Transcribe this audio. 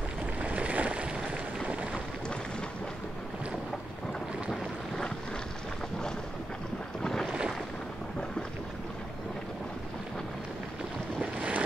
(no speech)